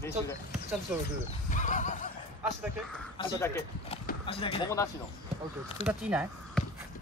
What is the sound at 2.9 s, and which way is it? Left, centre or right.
Speech, centre.